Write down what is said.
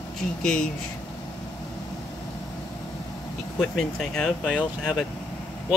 G-gauge equipment I have. I also have a, well,